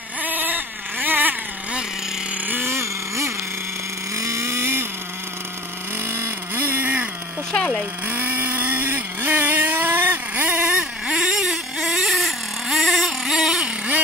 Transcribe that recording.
Poszalej.